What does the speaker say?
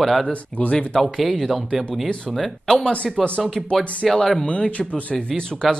Inclusive tá ok de dar um tempo nisso, né? É uma situação que pode ser alarmante para o serviço caso